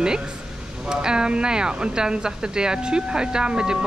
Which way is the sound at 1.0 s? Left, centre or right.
Right.